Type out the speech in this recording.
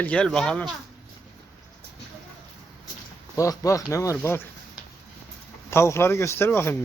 Gel bakalım. Bak bak ne var bak. Tavukları göster bakayım.